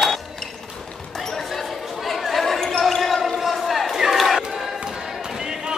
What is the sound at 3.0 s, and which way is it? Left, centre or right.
Basketball bounce, centre.